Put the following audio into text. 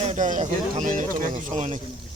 এটা এখন থানায় নিয়ে চলে যাওয়ার সময় নেই।